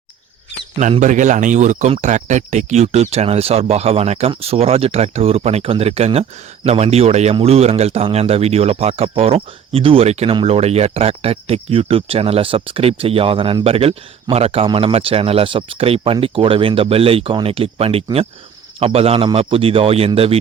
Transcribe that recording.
நண்பர்கள் அனைவருக்கும் tractor tech YouTube channel சார்பாக வணக்கம். சுவராஜ் டிராக்டர் விற்பனைக்கு வந்திருக்கேங்க. இந்த வண்டியோடைய முழு விவரங்கள் தாங்க அந்த வீடியோவில் பார்க்க போகிறோம். இது வரைக்கும் நம்மளுடைய டிராக்டர் டெக் யூடியூப் சேனலை சப்ஸ்கிரைப் செய்யாத நண்பர்கள் மறக்காமல் நம்ம சேனலை சப்ஸ்கிரைப் பண்ணி கூடவே இந்த பெல் ஐக்கானை கிளிக் பண்ணிக்கங்க. அப்போ தான் நம்ம புதிதாக எந்த